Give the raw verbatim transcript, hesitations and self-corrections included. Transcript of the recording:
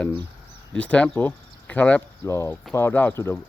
And this temple collapsed or fall down to the.